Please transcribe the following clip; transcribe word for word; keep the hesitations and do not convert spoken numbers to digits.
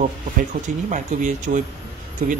ប្រភេទ coating នេះបាទគឺវាជួយគឺវា។